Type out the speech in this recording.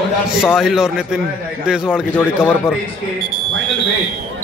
साहिल और नितिन देसवाल की जोड़ी कवर पर। फाइनल में।